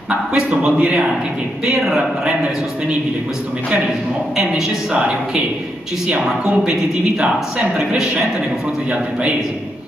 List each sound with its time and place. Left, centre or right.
0.6 s a man's voice: right
1.7 s a man's voice: centre
2.0 s a man's voice: centre
4.4 s a man's voice: centre
6.4 s a man's voice: right
7.7 s a man's voice: centre